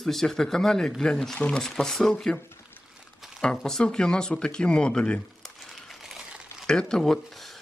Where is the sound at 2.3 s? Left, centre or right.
Left.